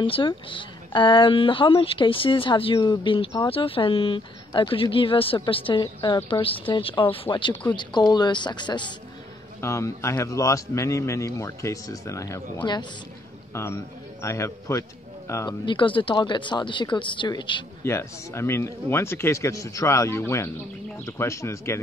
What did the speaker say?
Answer. How much cases have you been part of, and could you give us a percentage of what you could call a success? I have lost many, many more cases than I have won. Yes. I have put... Because the targets are difficult to reach. Yes. I mean, once a case gets to trial, you win. The question is getting